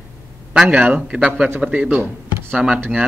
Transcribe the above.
Tanggal kita buat seperti itu, sama dengan.